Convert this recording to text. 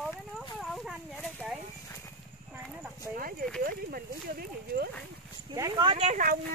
Cái nước nó đâu xanh vậy đâu chị. Này nó đặc biệt. Nói về dứa chứ mình cũng chưa biết gì dứa. Để có chứ không.